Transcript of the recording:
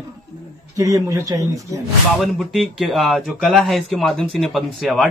के लिए मुझे चयनित किया गया। बावन बुट्टी के जो कला है इसके माध्यम से इन्हें पद्मश्री अवार्ड।